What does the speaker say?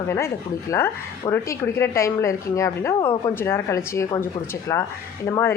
வேணால் இதை குடிக்கலாம். ஒரு டீ குடிக்கிற டைமில் இருக்கீங்க அப்படின்னா கொஞ்சம் நேரம் கழித்து கொஞ்சம் குடிச்சிக்கலாம். இந்த மாதிரி.